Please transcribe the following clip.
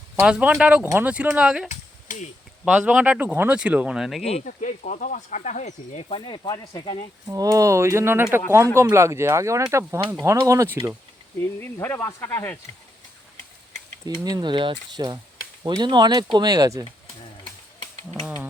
বাঁশবাগানটা আরো ঘন ছিল না আগে? কি? বাঁশবাগানটা একটু ঘন ছিল মনে হয় নাকি? ওই তো কত বাঁশ কাটা হয়েছে এখানে এপারে সেখানে। ও, ওই জন্য অনেকটা কম কম লাগছে, আগে অনেকটা ঘন ঘন ছিল। 3 দিন ধরে বাঁশ কাটা হয়েছে। 3 দিন ধরে, আচ্ছা, ওই জন্য অনেক কমে গেছে। হ্যাঁ। হ্যাঁ।